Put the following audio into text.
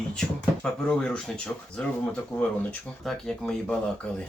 Яєчко, паперовий рушничок. Зробимо таку вороночку, так як ми і балакали.